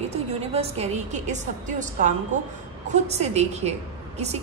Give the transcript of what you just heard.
तो यूनिवर्स कह रही है कि इस हफ्ते उस काम को खुद से देखिए, किसी।